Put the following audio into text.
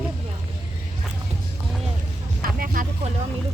ถามแม่ค้าทุกคนเลยว่ามีลูก